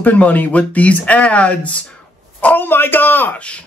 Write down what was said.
Money with these ads. Oh my gosh!